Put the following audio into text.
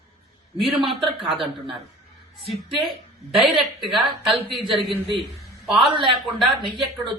మీరు మాత్రం కాదంటున్నారు. సిట్టే డైరెక్ట్ గా కల్తీ జరిగింది, పాలు లేకుండా నెయ్యి ఎక్కడ.